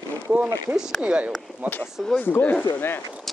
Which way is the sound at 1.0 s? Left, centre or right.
Right.